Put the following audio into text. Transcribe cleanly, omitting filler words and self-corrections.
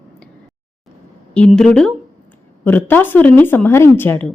ఇంద్రుడు వృత్తాసురుని సంహరించాడు.